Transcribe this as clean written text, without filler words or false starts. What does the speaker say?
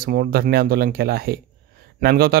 समोर धरणे आंदोलन केलं आहे. नांदगाव.